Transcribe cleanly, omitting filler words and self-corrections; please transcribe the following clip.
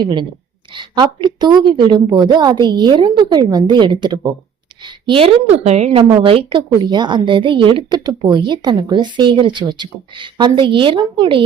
விடுங்க. அப்படி தூவி விடும்போது அதை எறும்புகள் வந்து எடுத்துட்டு போகும். எறும்புகள் நம்ம வைக்கக்கூடிய அந்த இதை எடுத்துட்டு போய் தனக்குள்ள சேகரிச்சு வச்சுக்கும். அந்த எறும்புடைய